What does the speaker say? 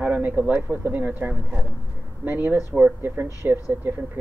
How to make a life worth living in retirement happen. Many of us work different shifts at different periods.